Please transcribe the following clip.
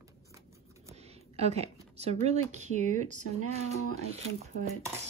Okay, so really cute. So now I can put